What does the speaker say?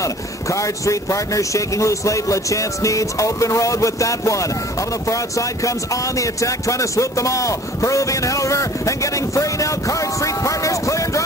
Card Street Partners shaking loose late. LaChance needs open road with that one. On the far outside comes On the Attack, trying to swoop them all. Peruvian Hanover and getting free now. Card Street Partners clear and